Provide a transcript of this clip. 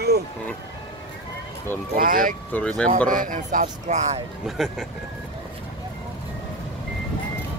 Don't forget Like, to remember comment, and subscribe.